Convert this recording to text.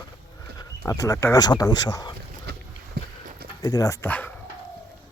8 লাখ টাকা শতাংশ। এই যে রাস্তা।